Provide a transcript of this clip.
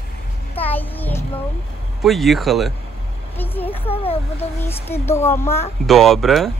Та їду. Поїхали. Поїхали, буду їсти вдома. Добре.